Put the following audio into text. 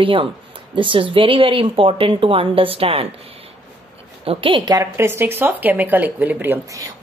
This is very, very important to understand. Okay, characteristics of chemical equilibrium.